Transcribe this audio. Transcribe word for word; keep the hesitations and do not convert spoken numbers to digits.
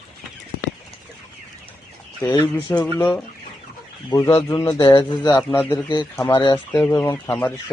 তো এই বিষয়গুলো বোঝার জন্য দেখা যাচ্ছে যে আপনাদেরকে খামারে আসতে হবে এবং খামারের।